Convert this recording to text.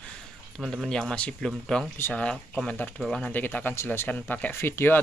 Teman-teman yang masih belum dong bisa komentar di bawah, nanti kita akan jelaskan pakai video.